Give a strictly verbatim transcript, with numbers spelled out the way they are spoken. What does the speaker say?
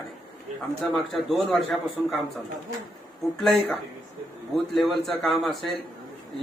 आमचं मागच्या दोन वर्षापासून काम चालू आहे. कुठलंही काम, बूथ लेवलचं काम असेल.